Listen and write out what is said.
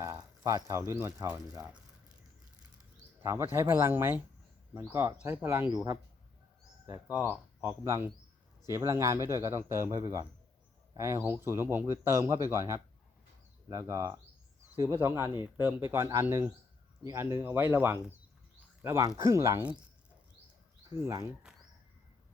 ฟาดเข่าหรือนวดเข่านี่ก็ ถามว่าใช้พลังไหม มันก็ใช้พลังอยู่ครับ แต่ก็ออกกำลังเสียพลังงานไปด้วยก็ต้องเติมเข้าไปก่อน ไอ้ของสูตรของผมคือเติมเข้าไปก่อนครับ แล้วก็ ซื้อมาสองอันนี่เติมไปก่อนอันหนึ่งอีกอันหนึ่งเอาไว้ระหว่างครึ่งหลัง ครึ่งหลัง